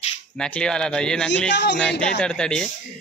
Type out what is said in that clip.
नकली वाला था ये, नकली नकली तड़तड़ी है।